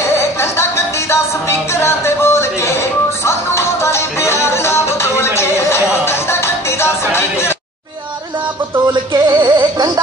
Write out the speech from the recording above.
کنڈا کڈھی دا سپیکراں تے بول کے، سانوں آؤندا نی پیار ناپ تول کے۔ کنڈا کڈھی دا سپیکر پیار ناپ تول کے کنڈا۔